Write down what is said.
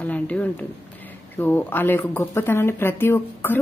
అలాంటివి ఉంటుంది. సో వాళ్ళ యొక్క గొప్పతనాన్ని ప్రతి ఒక్కరూ.